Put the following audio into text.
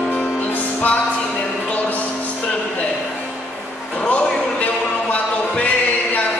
În spații de întors strâmte, roiul de onomatopee ne-ar.